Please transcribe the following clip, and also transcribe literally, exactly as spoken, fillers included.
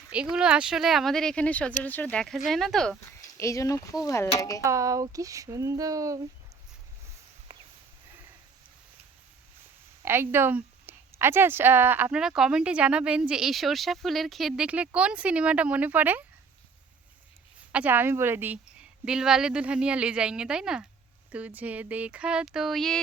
এগুলো আসলে আমাদের এখানে সচরাচর দেখা যায় না, তো এই জন্য খুব ভালো লাগে। ওয়াও, কি সুন্দর একদম। আচ্ছা, আপনারা কমেন্টে জানাবেন যে এই সরষা ফুলের ক্ষেত দেখলে কোন সিনেমাটা মনে পড়ে। আচ্ছা আমি বলে দিই, দিলওয়ালে দুলহানিয়া লে যায়েঙ্গে, তাই না? তুঝে দেখা তো ইয়ে।